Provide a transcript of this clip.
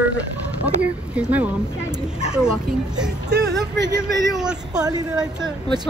Over here, here's my mom. We're walking. Dude, the freaking video was funny that I took. Which